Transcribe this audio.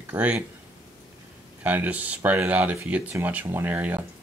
Great. Kind of just spread it out if you get too much in one area.